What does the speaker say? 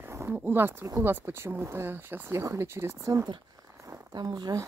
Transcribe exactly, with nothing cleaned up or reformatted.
Ну, у нас, только у нас почему-то сейчас ехали через центр. Там уже.